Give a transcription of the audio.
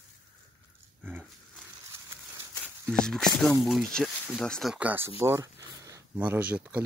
O'zbekiston bo'yicha dastavkasi bor. Murojaat qiling.